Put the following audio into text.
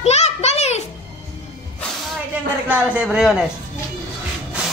Not the least! Ay, Maria Clara si Briones.